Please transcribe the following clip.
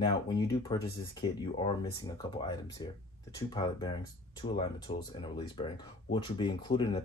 Now, when you do purchase this kit, you are missing a couple items here. The 2 pilot bearings, 2 alignment tools, and a release bearing, which will be included in the